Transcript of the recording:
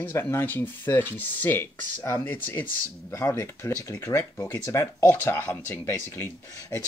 It's about 1936. It's hardly a politically correct book. It's about otter hunting, basically. It's